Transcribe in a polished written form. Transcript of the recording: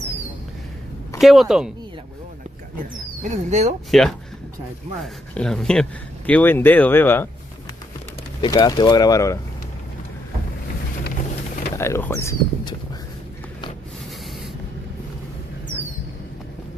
¿Qué botón? Mira, huevón, acá. Mira, mira el dedo. Ya. Concha de tu madre. La mierda. Qué buen dedo, beba. Te cagaste, voy a grabar ahora. Ay, el ojo ese, pinche.